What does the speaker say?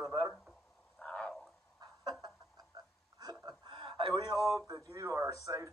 Better? I don't know. Hey, we hope that you are safe.